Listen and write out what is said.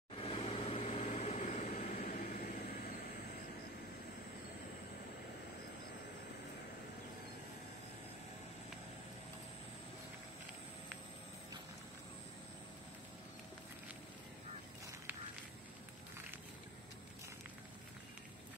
(no speech)